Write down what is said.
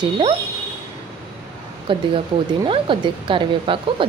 కొద్దిగా పుదీనా, కొద్దిగా కరివేపాకు,